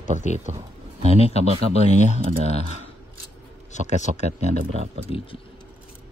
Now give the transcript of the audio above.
Seperti itu. Nah, ini kabel-kabelnya ya, ada soket-soketnya ada berapa biji.